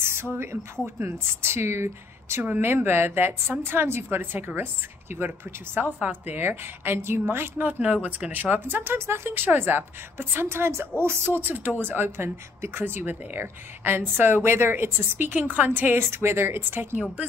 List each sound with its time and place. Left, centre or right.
0.0 s speech: right
5.9 s a woman's voice: right
6.3 s speech: right
16.0 s speech: right